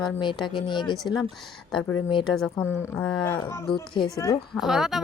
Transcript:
আমার মেয়েটাকে নিয়ে গেছিলাম, তারপরে মেয়েটা যখন দুধ খেয়েছিল, আমার।